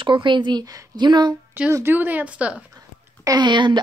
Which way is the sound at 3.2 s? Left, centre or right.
Right.